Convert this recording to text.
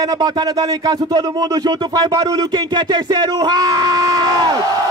Na Batalha da Alencastro, todo mundo junto, faz barulho quem quer terceiro round!